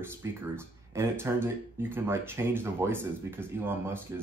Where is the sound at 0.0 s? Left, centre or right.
Centre.